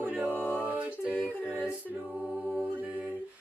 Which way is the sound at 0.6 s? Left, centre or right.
Centre.